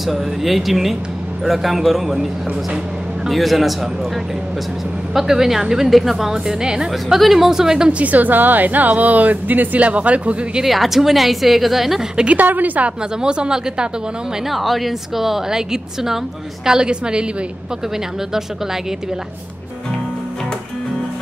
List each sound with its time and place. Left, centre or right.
0.0 s a woman's voice: centre
3.3 s a woman's voice: centre
5.1 s a woman's voice: centre
6.3 s a woman's voice: centre
6.9 s a woman's voice: centre
8.0 s a woman's voice: right
10.6 s a woman's voice: centre
12.4 s a woman's voice: right
13.2 s a woman's voice: centre
14.5 s a woman's voice: centre